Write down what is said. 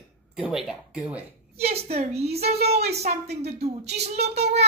Go away now. Go away. Yes, there is. There's always something to do. Just look around.